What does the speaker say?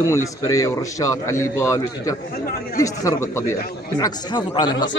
السبراي والرشات على الجبال والحجار، ليش تخرب الطبيعة؟ بالعكس حافظ علىها.